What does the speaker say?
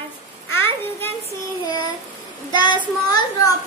As you can see here, the small droplets.